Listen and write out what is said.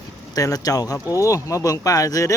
แต่ละเจ้าครับ โอ้ มาเบิ่งปลาซื่อเด้